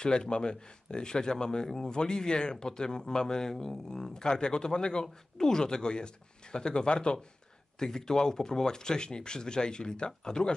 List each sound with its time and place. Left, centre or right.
0.0 s speech: left
7.8 s speech: centre